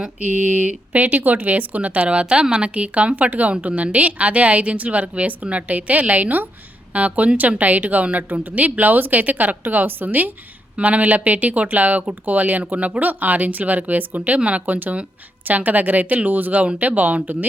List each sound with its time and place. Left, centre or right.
0.2 s a woman's voice: right